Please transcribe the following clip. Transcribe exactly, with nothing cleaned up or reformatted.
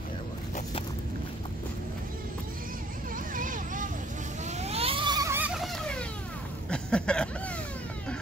Camera.